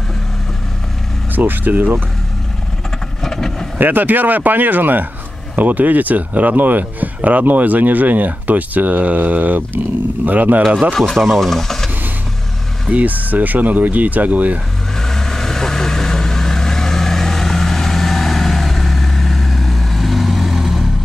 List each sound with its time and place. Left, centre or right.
1.3 s speech: right
3.2 s vehicle: centre
3.8 s speech: right
11.0 s speech: centre
12.9 s speech: right
15.0 s vehicle: centre